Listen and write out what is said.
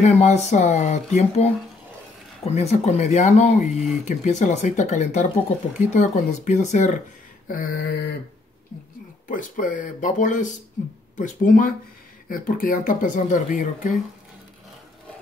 Más tiempo, comienza con mediano y que empiece el aceite a calentar poco a poquito. Ya cuando empieza a hacer bubbles, pues espuma, es porque ya está empezando a hervir, ¿ok?